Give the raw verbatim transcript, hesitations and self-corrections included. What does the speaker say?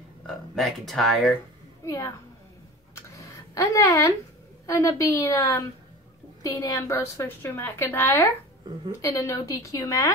Uh, McIntyre. Yeah. And then, ended up being um, Dean Ambrose versus Drew McIntyre Mm-hmm. in a no D Q match.